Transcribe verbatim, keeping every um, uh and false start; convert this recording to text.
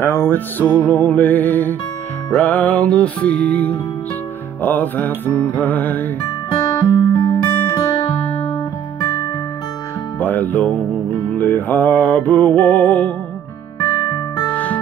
Now it's so lonely round the fields of Athenry, by a lonely harbour wall.